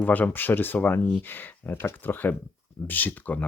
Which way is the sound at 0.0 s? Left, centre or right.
Left.